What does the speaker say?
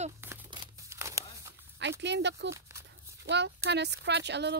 I cleaned the coop. Well, kind of scratch a little.